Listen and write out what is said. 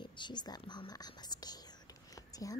She's like, Mama, I'm scared. See, I'm